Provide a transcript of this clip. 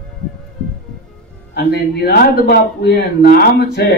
અને નિરાત બાપુએ નામ છે.